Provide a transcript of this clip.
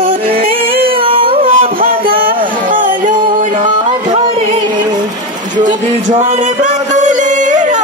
অভাগা আলো না ধরে, যদি ঝড় বাদলে।